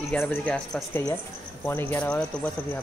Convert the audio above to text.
11 बजे के आसपास का ही है, 10:45 वाला। तो बस अभी यहाँ।